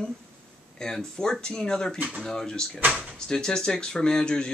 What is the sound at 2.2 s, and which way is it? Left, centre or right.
Speech, centre.